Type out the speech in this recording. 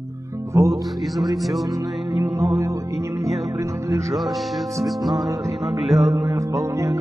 Вот изобретенная не мною и не мне принадлежащая, цветная и наглядная, вполне.